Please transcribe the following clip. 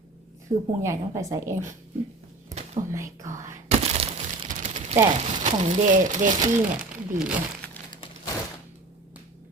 คือพุงใหญ่ต้องใส่ไซส์ M Oh my god แต่ของเดซี่เนี่ยดี